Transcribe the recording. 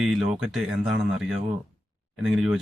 ഈ ലോക്കറ്റ് എന്താണെന്ന് അറിയാവോ എന്നിങ്ങനെ ചോദിച്ചു.